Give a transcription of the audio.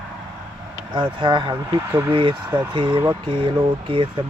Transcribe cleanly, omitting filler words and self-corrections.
Athāhaṃ bhikkhave sadevake loke